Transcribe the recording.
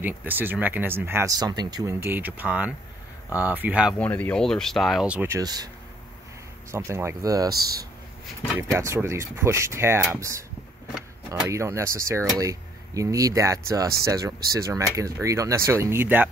The scissor mechanism has something to engage upon. If you have one of the older styles, which is something like this, you've got sort of these push tabs. You don't necessarily, you need that scissor mechanism, or you don't necessarily need that.